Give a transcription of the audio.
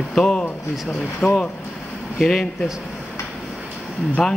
Rector, vicerrector, gerentes, van.